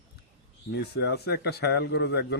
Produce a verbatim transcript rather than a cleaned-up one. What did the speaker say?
নিচে আছে একটা শায়াল গরু যে একজন।